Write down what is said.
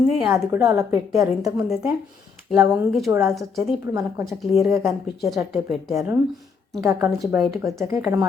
అది కూడా అలా పెట్టారు. ఇంతకుముందు అయితే ఇలా వంగి చూడాల్సి వచ్చేది, ఇప్పుడు మనకు కొంచెం క్లియర్గా కనిపించేటట్టే పెట్టారు. ఇంకా అక్కడ నుంచి బయటకు వచ్చాక ఇక్కడ మా